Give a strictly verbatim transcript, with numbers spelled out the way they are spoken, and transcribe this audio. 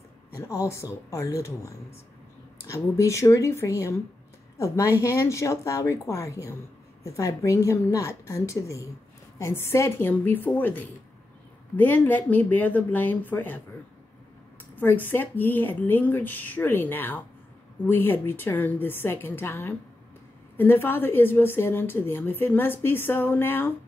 and also our little ones. I will be surety for him. Of my hand shalt thou require him, if I bring him not unto thee, and set him before thee. Then let me bear the blame forever. For except ye had lingered, surely now we had returned this second time. And their father Israel said unto them, If it must be so now,